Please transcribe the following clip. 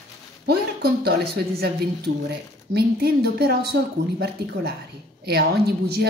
Poi raccontò le sue disavventure, mentendo però su alcuni particolari, e a ogni bugia.